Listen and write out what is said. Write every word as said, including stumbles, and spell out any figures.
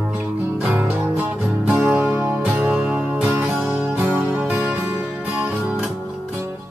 (no speech)